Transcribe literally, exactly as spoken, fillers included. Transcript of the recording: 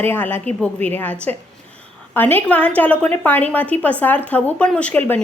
હાલાકી ભોગવી રહ્યા છે. અનેક વાહન ચાલકોને પાણીમાંથી પસાર થવું પણ મુશ્કેલ બન્યું.